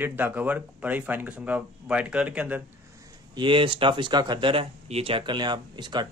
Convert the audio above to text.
धागा वर्क बड़ा ही फाइन किस्म का वाइट कलर के अंदर। ये स्टफ इसका खद्दर है, ये चेक कर लें आप। इसका।